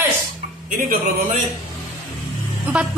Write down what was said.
Guys, ini udah berapa menit?